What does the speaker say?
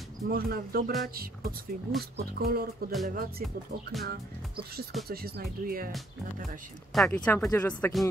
Można dobrać pod swój gust, pod kolor, pod elewację, pod okna, pod wszystko, co się znajduje na tarasie. Tak, i chciałam powiedzieć, że jest to taki